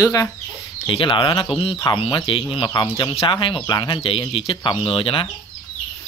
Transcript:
Trước á thì cái loại đó nó cũng phòng á chị, nhưng mà phòng trong 6 tháng một lần anh chị chích phòng ngừa cho nó.